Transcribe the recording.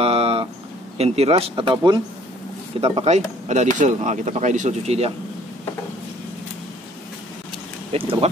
anti-rust ataupun kita pakai ada diesel. Kita pakai diesel cuci dia. Oke, kita buka.